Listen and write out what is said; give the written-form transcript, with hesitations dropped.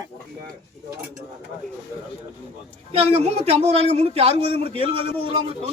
கேளுங்க, 350 ரூபாய்ங்க, 360, 370, 30 ரூபா.